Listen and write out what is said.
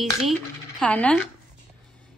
Easy खाना।